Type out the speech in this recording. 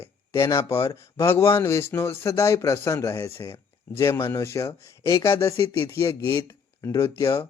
તેના પર ભગવાન વિષ્ણુ સદાય પ્રસન્ન રહે છે. જે મનુષ્ય એકાદશી તિથિએ ગીત, નૃત્ય,